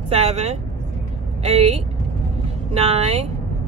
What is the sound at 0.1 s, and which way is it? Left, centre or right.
Speech, right.